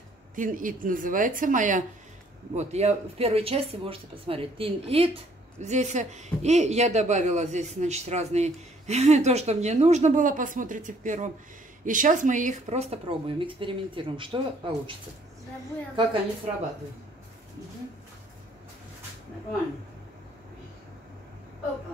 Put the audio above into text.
Teen It называется моя. Вот, я в первой части можете посмотреть. Teen It здесь. И я добавила здесь, значит, разные, то, что мне нужно было, посмотрите в первом. И сейчас мы их просто пробуем, экспериментируем, что получится. Как они срабатывают. Угу. Нормально. Опа.